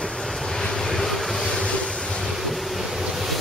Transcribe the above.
(no speech)